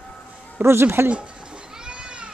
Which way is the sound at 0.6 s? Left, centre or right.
Right.